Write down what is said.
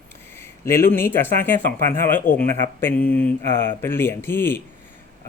เหรียญรุ่นนี้จะสร้างแค่ 2,500 องค์นะครับ เป็นเหรียญที่